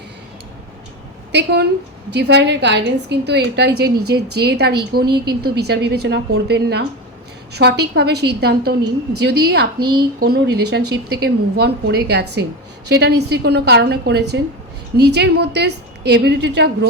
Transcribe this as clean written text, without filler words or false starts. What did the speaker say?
দেখুন, ডিভাইনের গাইডেন্স কিন্তু এটাই যে নিজের জেদ আর ইগো নিয়ে কিন্তু বিচার বিবেচনা করবেন না, সঠিকভাবে সিদ্ধান্ত নিন। যদি আপনি কোনো রিলেশনশিপ থেকে মুভ অন করে গেছেন, সেটা নিশ্চয়ই কোনো কারণে করেছেন। নিজের মধ্যে এবিলিটিটা গ্রো।